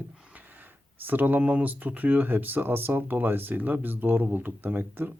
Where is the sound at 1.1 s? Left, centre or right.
Right.